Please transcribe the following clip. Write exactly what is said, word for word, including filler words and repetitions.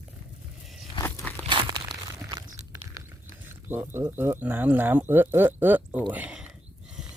เออเออเออน้ำน้ำเออเออเออโอ้ย